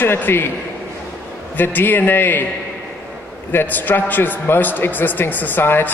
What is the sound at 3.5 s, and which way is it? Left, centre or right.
A man's voice, left.